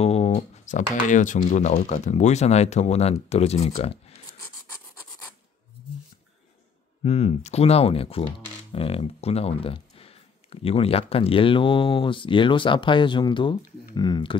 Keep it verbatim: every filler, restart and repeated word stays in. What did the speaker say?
사파이어 정도 나올 것 같은. moissanite보단 떨어지니까. 음, 구 나오네, 구. 예, 구 나온다. 이거는 약간 yellow, yellow sapphire 정도? 음, 그.